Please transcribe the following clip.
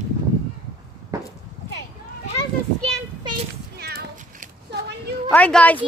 Okay, it has a scan face now. So when you All right, guys.